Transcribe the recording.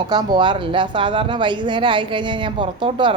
നോക്കാൻ പോകാറില്ല. സാധാരണ വൈകുന്നേരം ആയിക്കഴിഞ്ഞാൽ ഞാൻ പുറത്തോട്ട്.